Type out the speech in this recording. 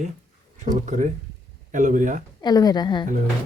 শরবত করে aloe vera. Aloe vera, হ্যাঁ। অ্যালোভেরা।